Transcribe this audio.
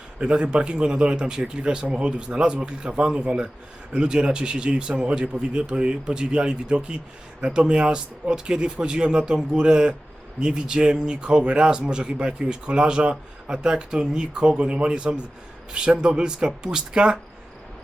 Na tym parkingu na dole tam się kilka samochodów znalazło, kilka vanów, ale ludzie raczej siedzieli w samochodzie, podziwiali widoki. Natomiast od kiedy wchodziłem na tą górę, nie widziałem nikogo. Raz może chyba jakiegoś kolarza, a tak to nikogo. Normalnie są wszędobylska pustka.